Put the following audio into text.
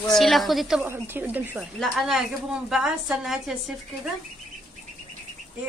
سيلا خدي الطبق حطيه قدام شوية. لا أنا هجيبهم بقى، استنى هات يا سيف كده.